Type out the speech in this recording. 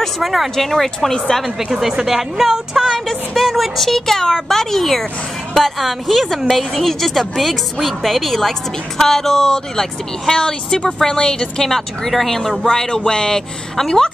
Surrender on January 27th because they said they had no time to spend with Chico, our buddy here. But he is amazing. He's just a big, sweet baby. He likes to be cuddled. He likes to be held. He's super friendly. He just came out to greet our handler right away. He walks